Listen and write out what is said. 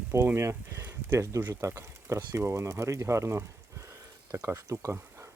Полум'я теж дуже так красиво воно горить гарно. Така штука.